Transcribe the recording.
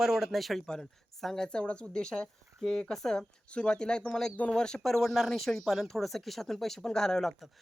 परवडत नाही शेळीपालन. सांगायचा एवढाच उद्देश आहे की कसं सुरुवातीला तुम्हाला 1-2 वर्ष परवडणार नाही शेळीपालन, थोडंसं खिशातून पैसे पण घालावे लागतात.